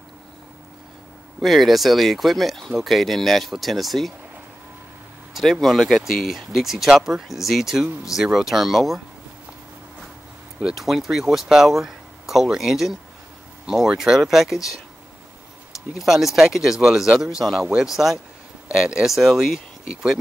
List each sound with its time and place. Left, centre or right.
1.4 s speech: centre
5.3 s speech: centre
10.8 s speech: centre
15.9 s speech: centre